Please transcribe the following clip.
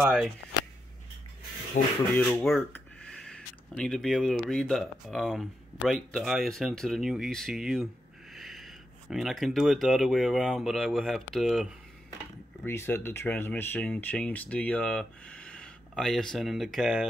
Hopefully it'll work. I need to be able to read the write the ISN to the new ECU. I mean, I can do it the other way around, but I will have to reset the transmission, change the ISN in the CAS.